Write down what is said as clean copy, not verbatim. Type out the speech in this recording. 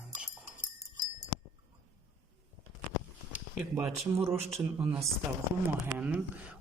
Як бачимо, розчин у нас став гомогенним.